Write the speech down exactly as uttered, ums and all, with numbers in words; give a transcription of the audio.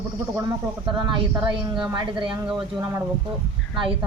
ಬಿಟ್ಬಿಟ್ಟು ಗಂಡು ಮಕ್ಳು ಹೋಗ್ತಾರೆ. ನಾ ಈ ಥರ ಹಿಂಗೆ ಮಾಡಿದ್ರೆ ಹೆಂಗೆ ಜೀವನ ಮಾಡ್ಬೇಕು ನಾ ಈ ಥರ.